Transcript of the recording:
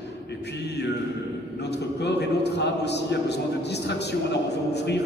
Et puis, notre corps et notre âme aussi a besoin de distraction. Alors on va ouvrir.